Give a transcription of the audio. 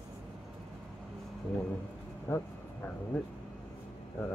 And, oh,